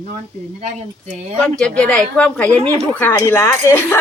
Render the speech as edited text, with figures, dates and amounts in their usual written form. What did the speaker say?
นอนตื่นให้ได้เงินแสน ความเจ็บอย่าได้ ความไข้อย่ามี ผู้ข้านี่ล่ะ